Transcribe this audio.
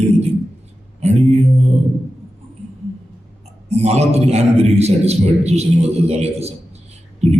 होती आणि मला तरी I am very satisfied जो सिनेमा जर झाला त्याचा. तुझी.